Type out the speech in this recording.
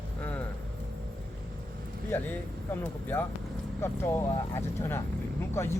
Ib yam li koj mloog kuv piav, koj rau av tsawg tsawg na, lwm hnub koj ywg.